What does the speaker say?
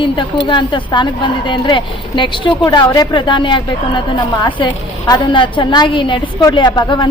ಅಂತ ಕೂಗ ಅಂತ ಸ್ಥಾನಕ್ಕೆ ಬಂದಿದೆ ಅಂದರೆ ನೆಕ್ಸ್ಟು ಕೂಡ ಅವರೇ ಪ್ರಧಾನಿ ಆಗಬೇಕು ಅನ್ನೋದು ನಮ್ಮ ಆಸೆ. ಅದನ್ನು ಚೆನ್ನಾಗಿ ನಡೆಸ್ಕೊಡ್ಲಿ ಆ ಭಗವಂತ.